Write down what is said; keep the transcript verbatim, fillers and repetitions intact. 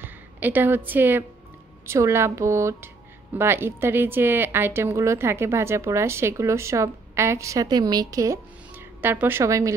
এটা হচ্ছে ছোলা বুট বা ইফতারি যে আইটেমগুলো থাকে ভাজা পোড়া, সেগুলো সব একসাথে মেখে তারপর সবাই মিলে।